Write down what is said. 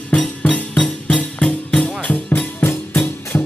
Đúng rồi.